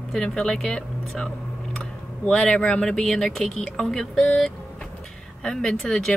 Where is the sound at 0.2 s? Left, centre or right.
Centre.